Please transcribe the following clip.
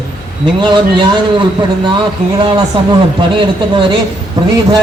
നിങ്ങളും ഞാനും ഉൾപ്പെടുന്ന ആ കീഴാള സമൂഹം പണിയെടുക്കുന്നവരെ.